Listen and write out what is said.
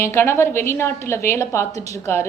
என் கணவர் வெளிநாட்டில் வேலை பார்த்துட்டு இருக்காரு.